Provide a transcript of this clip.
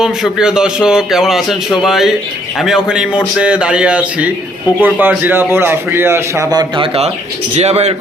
সুপ্রিয় দর্শক, কেমন আছেন সবাই? আমি এখন এই মুহূর্তে দাঁড়িয়ে আছি পুকুরপাড়, জিরাবো, আশুলিয়া, সাভার, ঢাকা, জিয়া ভাইয়ের।